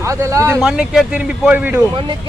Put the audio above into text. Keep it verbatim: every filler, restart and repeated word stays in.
இது மண்ணுக்கே திரும்பி போய்விடும். மண்ணுக்கு.